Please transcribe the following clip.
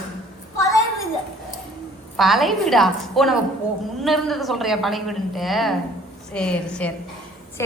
பழைய வீடு. பழைய வீடா? ஓ, நம்ம முன்ன இருந்ததை சொல்றியா பழைய வீடுன்ட்டு? சரி சரி. சரி.